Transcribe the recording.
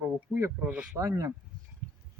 Провокує проростання.